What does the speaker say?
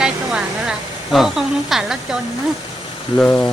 กล้สว่างแล้วล่ะ อ่า เขาคงสงสารเราจนมั้ง เลอ